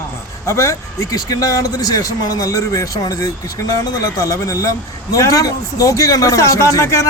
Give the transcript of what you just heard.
അപ്പൊ ഈ കിഷ്കിന്ധാകാണ്ഡത്തിന് ശേഷമാണ് നല്ലൊരു വേഷമാണ് കിഷ്കിന്ധാകാണ്ഡം എന്നല്ല, തലവനെല്ലാം നോക്കി കണ്ടാണ്.